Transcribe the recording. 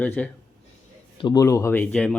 છે. તો બોલો હવે જય.